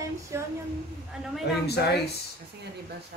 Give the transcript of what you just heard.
Times yun, yung ano, may Oh, yung number. size. Kasi nga di ba sa